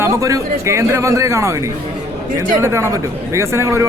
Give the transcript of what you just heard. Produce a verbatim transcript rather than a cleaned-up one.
നമുക്കൊരു കേന്ദ്രമന്ത്രിയെ കാണാം ഇനി? കേന്ദ്രമന്ത്രി കാണാൻ പറ്റും. വികസനങ്ങൾ ഒരുപാട്.